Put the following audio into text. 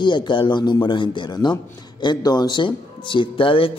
Y acá los números enteros, ¿no? Entonces, si está de